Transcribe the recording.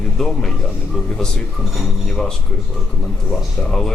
Відомий, я не був його свідком, тому мені важко його коментувати. Але